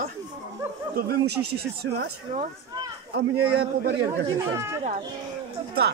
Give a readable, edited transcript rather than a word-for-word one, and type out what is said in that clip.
To wy musieliście się trzymać, No. a mnie ja po barierkach. Chodzimy jeszcze raz. Tak.